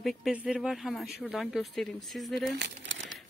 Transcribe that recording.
Bebek bezleri var. Hemen şuradan göstereyim sizlere.